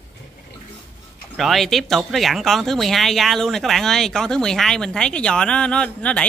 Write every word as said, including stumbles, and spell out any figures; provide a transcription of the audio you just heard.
Rồi tiếp tục nó gặn con thứ mười hai ra luôn nè các bạn ơi. Con thứ mười hai mình thấy cái giò nó nó nó đẩy.